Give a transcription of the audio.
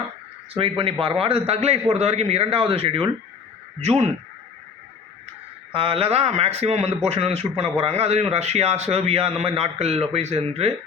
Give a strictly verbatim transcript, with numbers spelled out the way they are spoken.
So wait பண்ணி பார்ப்போம். அடுத்து தக் லைஃப் பொறுத்த வரைக்கும் இரண்டாவது ஷெட்யூல் ஜூன் ல தான் மேக்ஸிமம் வந்து போர்ஷன் வந்து ஷூட் பண்ண போகிறாங்க. அதுலேயும் ரஷ்யா, செர்பியா அந்த மாதிரி நாட்களில் போய் சென்று.